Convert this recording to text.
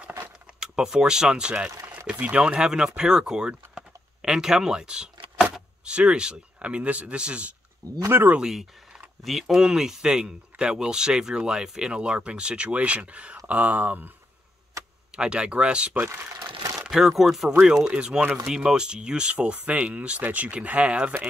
before sunset if you don't have enough paracord and chemlights. Seriously. I mean, this is literally the only thing that will save your life in a LARPing situation. I digress, but paracord for real is one of the most useful things that you can have.